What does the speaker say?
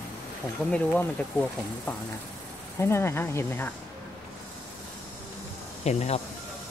ผมก็ไม่รู้ว่ามันจะกลัวผมหรือเปล่านะ ให้นั่นนะฮะ เห็นไหมฮะ เห็นไหมครับ